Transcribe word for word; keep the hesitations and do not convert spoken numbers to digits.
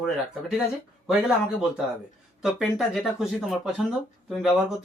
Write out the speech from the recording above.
ভরে রাখতে হবে, ঠিক আছে? হয়ে গেলে আমাকে বলতে হবে। তো পেনটা যেটা খুশি তোমার পছন্দ, তুমি ব্যবহার করতে।